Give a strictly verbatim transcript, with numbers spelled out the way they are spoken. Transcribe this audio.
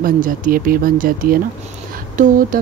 बन जाती है, पे बन जाती है ना। तो तब।